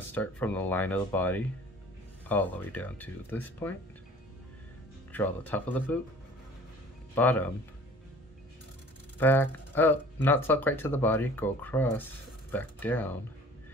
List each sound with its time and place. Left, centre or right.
0.1 s speech: centre
5.1 s speech: centre
7.2 s speech: centre
9.2 s speech: centre